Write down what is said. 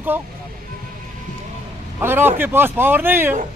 को। अगर आपके पास पावर नहीं है।